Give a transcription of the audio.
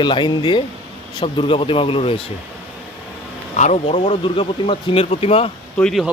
Line দিয়ে সব দুর্গা প্রতিমাগুলো রয়েছে। আরও বড় বড় দুর্গা প্রতিমা, থিমের প্রতিমা তৈরি হবে।